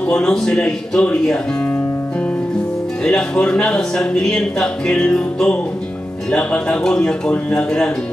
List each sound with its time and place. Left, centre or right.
0.0 s speech: centre
3.0 s speech: centre